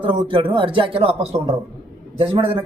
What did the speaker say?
ಹತ್ರ ಹೋಗಿ ಕೇಳ್ರಿ, ಅರ್ಜಿ ಹಾಕೆಲ್ಲ ವಾಪಸ್ ತೊಗೊಂಡ್ರು ಅವ್ರು. ಜಜ್ಮೆಂಟ್ ದಿನ.